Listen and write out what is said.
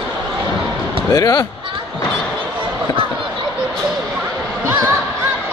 Der, ja.